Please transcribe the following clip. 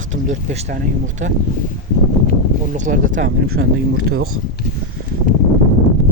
Attım 4-5 tane yumurta. Bolluklarda tahminim şu anda yumurta yok.